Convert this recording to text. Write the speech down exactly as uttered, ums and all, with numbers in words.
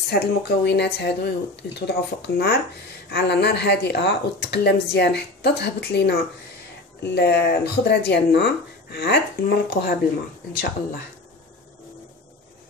هاد المكونات هادو يتوضعوا فوق النار على نار هادئة وتقلى مزيان حتى تهبط لينا الخضرة ديالنا، عاد نمرقوها بالماء ان شاء الله.